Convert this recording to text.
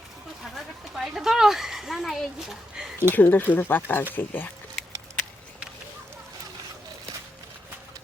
সাঁতার কাটতে পারি না, ধরো। না না, এই কি সুন্দর সুন্দর পাতা হয়েছে দেখ।